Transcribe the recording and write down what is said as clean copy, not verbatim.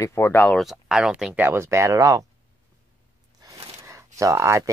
$44. I don't think that was bad at all. So I think.